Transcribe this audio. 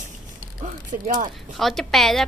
สุดยอด เขาจะแปลได้